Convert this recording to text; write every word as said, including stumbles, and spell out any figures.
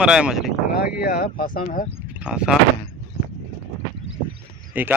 मरा है मछली? मरा गया है, फांसा में है। फांसा में है। एक।